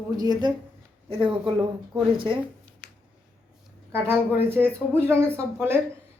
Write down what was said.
সবুজ ইয়েতে এ দেখো করেছে, কাঁঠাল করেছে, সবুজ রঙের সব ফলের।